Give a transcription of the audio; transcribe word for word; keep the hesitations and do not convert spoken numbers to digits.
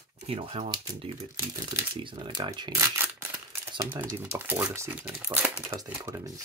You know, how often do you get deep into the season and a guy changed? Sometimes even before the season, but because they put him in